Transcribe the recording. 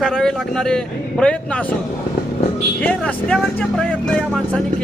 करावे लागणारे प्रयत्न असो, हे रस्त्यावरचे प्रयत्न या माणसाने केले.